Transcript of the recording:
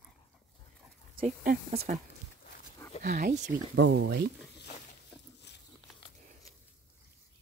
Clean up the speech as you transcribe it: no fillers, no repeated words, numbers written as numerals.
See? That's fun. Hi, sweet boy.